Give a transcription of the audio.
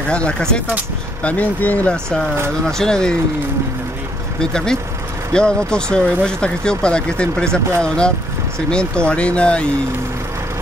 Las casetas también tienen las donaciones de Eternit. Y ahora nosotros hemos hecho esta gestión para que esta empresa pueda donar cemento, arena y